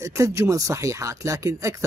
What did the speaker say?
ثلاث جمل صحيحات، لكن أكثر.